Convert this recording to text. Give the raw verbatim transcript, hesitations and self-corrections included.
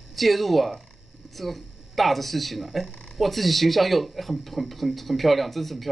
介入啊，这个大的事情啊，哎，哇，自己形象又很很很很漂亮，真是很漂亮。